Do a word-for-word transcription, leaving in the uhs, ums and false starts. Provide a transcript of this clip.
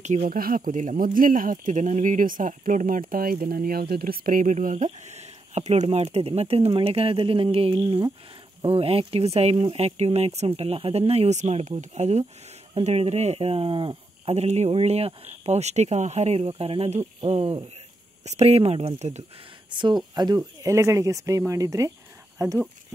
ಇವಾಗ ಹಾಕೋದಿಲ್ಲ. ಮೊದಲೆಲ್ಲ ಹಾಕ್ತಿದ್ದೆ ನಾನು, ವೀಡಿಯೋಸ್ ಅಪ್ಲೋಡ್ ಮಾಡ್ತಾ ಇದ್ದೆ. ನಾನು ಯಾವುದಾದ್ರೂ ಸ್ಪ್ರೇ ಬಿಡುವಾಗ ಅಪ್ಲೋಡ್ ಮಾಡ್ತಿದ್ದೆ. ಮತ್ತು ಒಂದು ಮಳೆಗಾಲದಲ್ಲಿ ನನಗೆ ಇನ್ನೂ ಆ್ಯಕ್ಟಿವ್ ಝೈಮ್, ಆ್ಯಕ್ಟಿವ್ ಮ್ಯಾಕ್ಸ್ ಉಂಟಲ್ಲ, ಅದನ್ನು ಯೂಸ್ ಮಾಡ್ಬೋದು. ಅದು ಅಂತ ಹೇಳಿದರೆ ಅದರಲ್ಲಿ ಒಳ್ಳೆಯ ಪೌಷ್ಟಿಕ ಆಹಾರ ಇರುವ ಕಾರಣ ಅದು ಸ್ಪ್ರೇ ಮಾಡುವಂಥದ್ದು. ಸೊ ಅದು ಎಲೆಗಳಿಗೆ ಸ್ಪ್ರೇ ಮಾಡಿದರೆ ಅದು.